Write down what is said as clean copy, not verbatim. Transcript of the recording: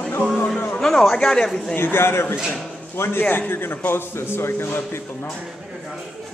No, I got everything. You got everything. When do you think you're going to post this so I can let people know?